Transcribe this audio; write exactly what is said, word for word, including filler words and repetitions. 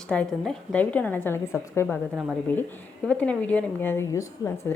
ಇಷ್ಟ ಆಯಿತು ಅಂದರೆ ದಯವಿಟ್ಟು ನನ್ನ ಚಾನಲ್ಗೆ ಸಬ್ಸ್ಕ್ರೈಬ್ ಆಗೋದನ್ನು ಮರಿಬೇಡಿ. ಇವತ್ತಿನ ವಿಡಿಯೋ ನಿಮಗೆ ಏನಾದರೂ ಯೂಸ್ಫುಲ್ ಅನಿಸಿದ್ರೆ.